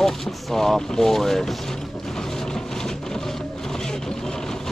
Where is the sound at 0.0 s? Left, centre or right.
Centre.